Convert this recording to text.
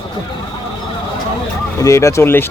এই যে এটা 40।